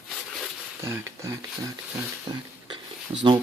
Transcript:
Так. Знову.